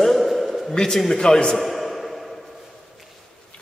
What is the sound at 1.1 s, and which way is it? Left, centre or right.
Speech, left.